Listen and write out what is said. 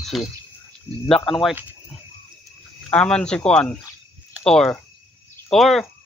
Si Black and White. Aman si Kuan. Thor. Thor.